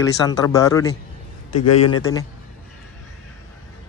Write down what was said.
Rilisan terbaru nih, 3 unit ini.